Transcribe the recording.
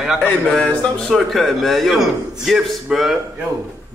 Hey, man, stop shortcutting, man. Yo, gifts, bruh. Yo.